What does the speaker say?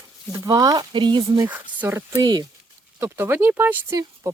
Два різних сорти. Тобто в одній пачці по